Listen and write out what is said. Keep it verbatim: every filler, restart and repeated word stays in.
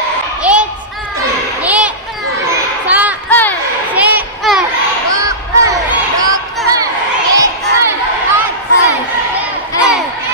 いち、に、さん、し、ご、ろく、しち、はち、きゅう。